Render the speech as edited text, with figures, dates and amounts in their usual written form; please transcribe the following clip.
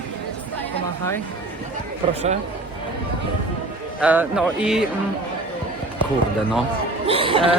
Pomachaj. Proszę. No i kurde no.